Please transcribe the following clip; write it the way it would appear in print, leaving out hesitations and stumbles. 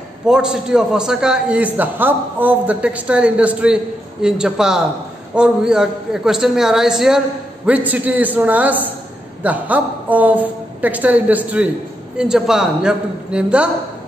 Port city of Osaka is the hub of the textile industry in Japan. Or a question may arise here, which city is known as the hub of textile industry in Japan? You have to name the